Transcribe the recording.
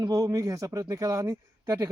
अनुभव मी घ्यायचा प्रयत्न केला आणि त्या ठिकाणी.